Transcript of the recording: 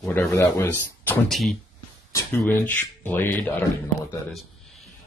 Whatever that was, 22-inch blade. I don't even know what that is.